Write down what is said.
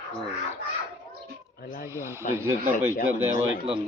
હા. હલાવજો અને જેટલા પૈસા લેવા એટલા.